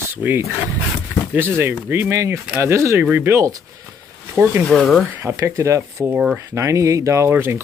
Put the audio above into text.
Sweet. This is a rebuilt torque converter. I picked it up for $98,